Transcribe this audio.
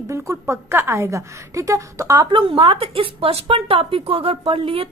बिल्कुल पक्का आएगा, ठीक है। तो आप लोग मात्र इस 55 टॉपिक को अगर पढ़ लिए।